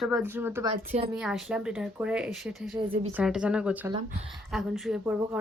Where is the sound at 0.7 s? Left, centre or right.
Right.